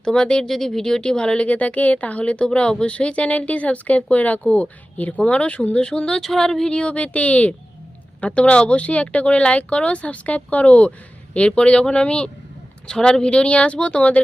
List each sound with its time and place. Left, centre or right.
0.0 s speech: centre
1.5 s speech: left; by 6.7 s centre
6.7 s speech: left